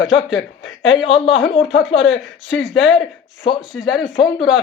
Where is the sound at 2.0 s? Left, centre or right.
Left.